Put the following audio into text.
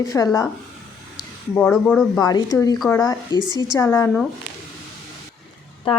ফেলা, বড় বড় বাড়ি তৈরি করা, এসি চালানো।